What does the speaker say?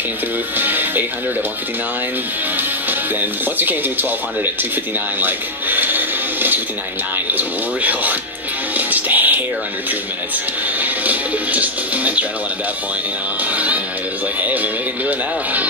Came through 800 at 1:59. Then once you came through 1200 at 2:59, like 2:59.9, it was real, just a hair under 3 minutes. Just adrenaline at that point, you know. And it was like, hey, maybe I can do it now.